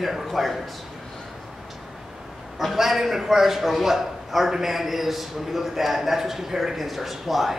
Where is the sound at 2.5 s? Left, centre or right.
Centre.